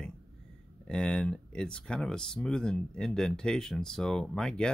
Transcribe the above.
And it's kind of a smooth indentation, so my guess